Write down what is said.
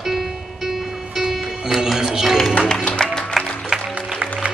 My life is gold.